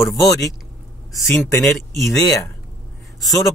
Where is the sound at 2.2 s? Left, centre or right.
Centre.